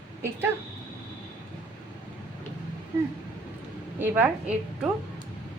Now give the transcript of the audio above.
এই তো। হ্যাঁ, এবার একটু।